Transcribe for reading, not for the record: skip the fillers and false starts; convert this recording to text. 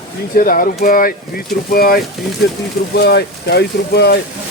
310 रुपये, 20 रुपये, 330 रुपये, 40 रुपये.